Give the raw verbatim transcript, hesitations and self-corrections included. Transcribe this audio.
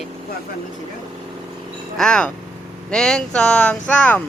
อ้าวหนึ่งสองสาม.